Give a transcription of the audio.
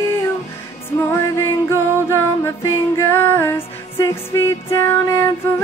It's more than gold on my fingers, 6 feet down and forever.